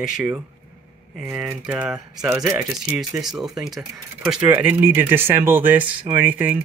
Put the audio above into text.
Issue. And so that was it. I just used this little thing to push through it. I didn't need to disassemble this or anything.